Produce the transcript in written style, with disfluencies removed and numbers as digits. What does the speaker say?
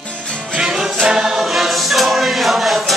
We will tell the story of the